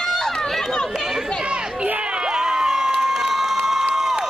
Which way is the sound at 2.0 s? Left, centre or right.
Right.